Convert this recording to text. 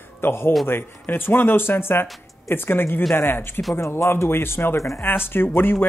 the whole day. And it's one of those scents that it's gonna give you that edge. People are gonna love the way you smell. They're gonna ask you, what do you wear?